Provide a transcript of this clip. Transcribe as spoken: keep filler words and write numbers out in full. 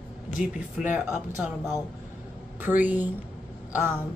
G P Flare Up. I'm talking about pre um,